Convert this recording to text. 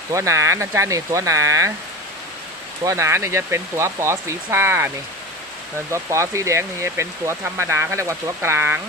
ตัวหนานะจ๊ะนี่ตัวหนา ตัวหนาเนี่ยจะเป็นตัวปอสีฟ้านี่ ส่วนตัวปอสีแดงนี่จะเป็นตัวธรรมดาเขาเรียกว่าตัวกลาง